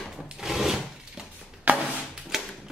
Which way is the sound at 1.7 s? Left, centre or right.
Right.